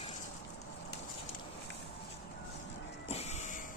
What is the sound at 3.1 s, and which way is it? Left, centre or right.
Vehicle, left.